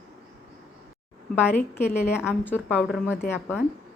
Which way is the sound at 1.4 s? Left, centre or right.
Centre.